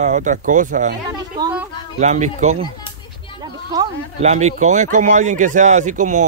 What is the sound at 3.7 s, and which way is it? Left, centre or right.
Speech, right.